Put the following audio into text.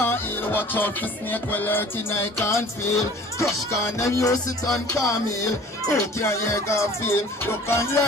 Watch out for snake well lurking I can't feel. Crush can them use it on camel. Who can hear can feel? Look and learn.